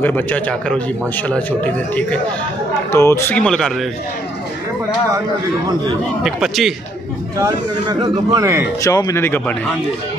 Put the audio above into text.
अगर बच्चा चेक करो जी, माशाल्लाह छोटी से, ठीक है। तो तुम की मुल कर रहे हो? 1.25। 4 महीने मैं ਗੱਭਣ ਹੈ। 4 महीने की ਗੱਭਣ है। हाँ जी।